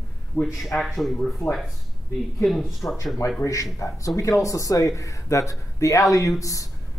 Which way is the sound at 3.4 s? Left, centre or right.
Left.